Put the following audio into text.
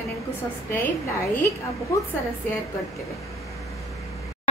ଚ୍ୟାନେଲକୁ subscribe, like ଆଉ ବହୁତ ସାରା ସେୟାର କରିଦେବେ।